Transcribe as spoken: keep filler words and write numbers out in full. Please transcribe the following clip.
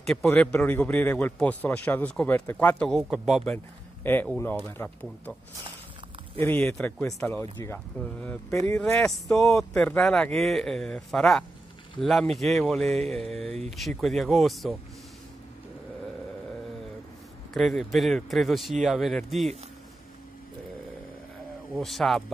Che potrebbero ricoprire quel posto lasciato scoperto, in quanto comunque Boben è un over, appunto, rientra in questa logica. Eh, per il resto Ternana che eh, farà l'amichevole eh, il cinque di agosto, eh, credo, credo sia venerdì eh, o sabato.